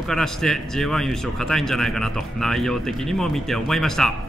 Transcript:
からして J1 優勝硬いんじゃないかなと内容的にも見て思いました。